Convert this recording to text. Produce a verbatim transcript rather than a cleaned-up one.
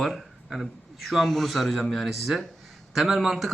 Var. Yani şu an bunu saracağım yani size. Temel mantık.